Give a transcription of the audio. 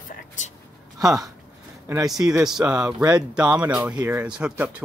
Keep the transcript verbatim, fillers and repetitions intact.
Effect. Huh. And I see this uh, red domino here is hooked up to